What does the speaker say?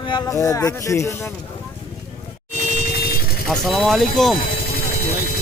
দেখি। আসসালামু আলাইকুম।